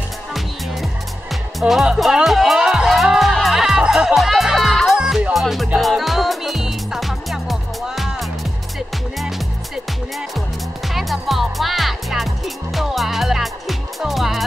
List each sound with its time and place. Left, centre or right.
1.6 s speech: centre
2.9 s music: centre
4.9 s music: centre
5.3 s music: centre
10.9 s music: centre